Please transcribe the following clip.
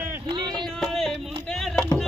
نی نالے منڈے رناں۔